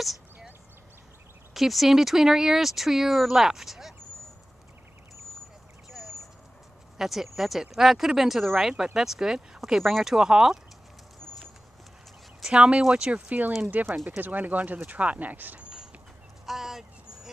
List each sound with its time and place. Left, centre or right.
0.0 s chop: centre
1.5 s speech: centre
5.9 s a sound: centre
7.0 s speech: centre
12.4 s speech: centre
13.6 s speech: right
16.4 s a sound: centre